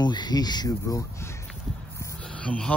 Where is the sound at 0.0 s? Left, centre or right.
Centre.